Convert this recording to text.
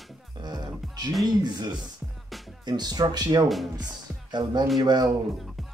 Jesus. Instrucciones. El Manuel.